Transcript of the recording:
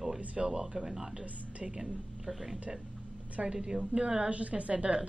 Always feel welcome and not just taken for granted. Sorry, did you? No, I was just gonna say there.